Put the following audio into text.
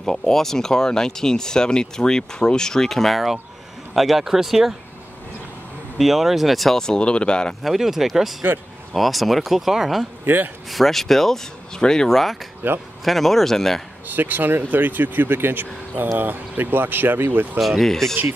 An awesome car, 1973 Pro Street Camaro. I got Chris here, the owner. Is going to tell us a little bit about him. How are we doing today, Chris? Good. Awesome. What a cool car, huh? Yeah. Fresh build. It's ready to rock. Yep. What kind of motors in there? 632 cubic inch big block Chevy with Big Chief.